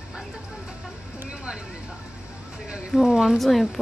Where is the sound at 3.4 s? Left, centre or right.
Centre.